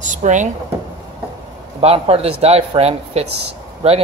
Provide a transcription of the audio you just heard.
Spring, the bottom part of this diaphragm fits right